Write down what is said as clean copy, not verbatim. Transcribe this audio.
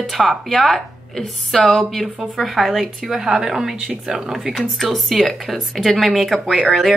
The Top Yacht is so beautiful for highlight too. I have it on my cheeks. I don't know if you can still see it because I did my makeup way earlier.